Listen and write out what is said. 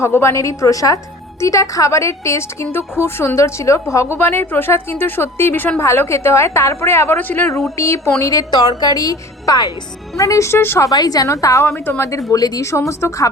ভগবানেরই প্রসাদ। প্রতিটা খাবারের টেস্ট কিন্তু খুব সুন্দর ছিল। ভগবানের প্রসাদ কিন্তু সত্যিই ভীষণ ভালো খেতে হয়। তারপরে আবারও ছিল রুটি, পনিরের তরকারি, পায়েস। তোমরা নিশ্চয়ই সবাই জানো, তাও আমি তোমাদের বলে দিই, সমস্ত খাবার।